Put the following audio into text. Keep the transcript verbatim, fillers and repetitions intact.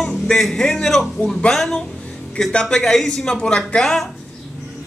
De género urbano que está pegadísima por acá.